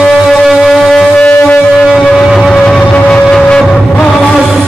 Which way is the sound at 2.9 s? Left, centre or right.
Centre.